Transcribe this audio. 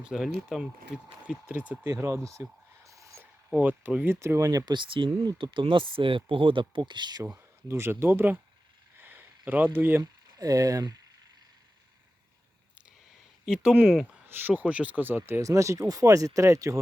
Взагалі там від 30 градусів. От, провітрювання постійно. Ну, тобто в нас погода поки що дуже добра, радує. І тому, що хочу сказати, значить, у фазі третього.